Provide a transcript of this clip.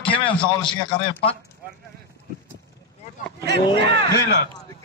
Kelmayapsan, olishingga qarayapman. Kelinglar.